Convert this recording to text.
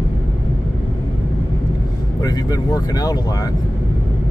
But if you've been working out a lot,